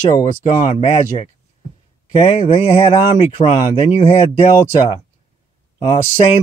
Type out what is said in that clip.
Show, it's gone. Magic. Okay, then you had Omicron. Then you had Delta. Same